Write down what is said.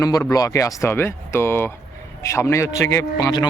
নম্বর ব্লকে আসতে হবে। তো সামনেই হচ্ছে গিয়ে 5 নম্বর।